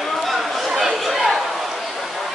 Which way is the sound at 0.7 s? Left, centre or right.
Centre.